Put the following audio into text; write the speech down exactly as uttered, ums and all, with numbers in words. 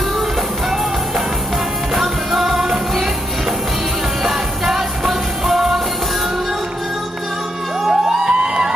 Come along if you feel like that's what you want to do.